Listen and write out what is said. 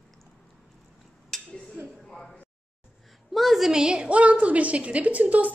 Malzemeyi orantılı bir şekilde bütün tost